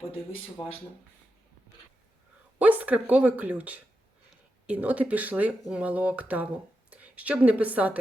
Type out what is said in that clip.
Подивись уважно. Ось скрипковий ключ. І ноти пішли у малу октаву. Щоб не писати